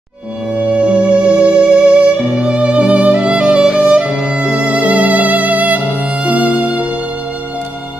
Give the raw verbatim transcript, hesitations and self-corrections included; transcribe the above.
(no speech)